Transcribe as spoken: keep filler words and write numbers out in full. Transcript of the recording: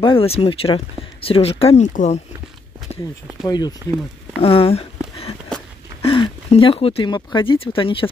Добавилось, мы вчера Сережа камень клал. Он сейчас пойдет снимать. А, неохота им обходить. Вот они сейчас.